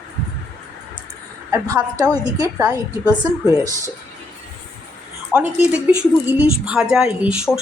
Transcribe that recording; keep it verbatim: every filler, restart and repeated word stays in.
আর ভাতটাও এদিকে প্রায় এইট্টি পার্সেন্ট হয়ে এসছে। অনেকেই দেখবি শুধু ইলিশ ভাজা, ইলিশ।